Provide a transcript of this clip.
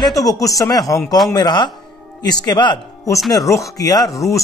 पहले तो वो कुछ समय हांगकांग में रहा, इसके बाद उसने रुख किया रूस।